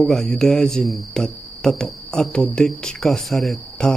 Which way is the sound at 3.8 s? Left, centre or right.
Centre.